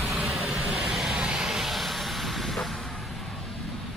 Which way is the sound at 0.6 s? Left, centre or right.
Centre.